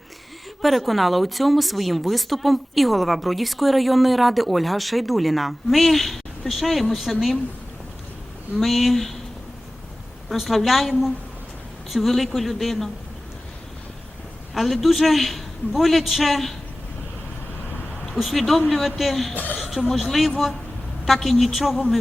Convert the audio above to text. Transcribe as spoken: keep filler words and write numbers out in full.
Переконала у цьому своїм виступом і голова Бродівської районної ради Ольга Шайдуліна. Ми пишаємося ним, ми прославляємо цю велику людину, але дуже боляче усвідомлювати, що, можливо, так і нічого ми